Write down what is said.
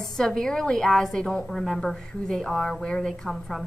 Severely as they don't remember who they are, where they come from,